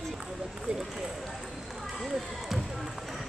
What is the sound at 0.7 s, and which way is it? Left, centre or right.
Run, right.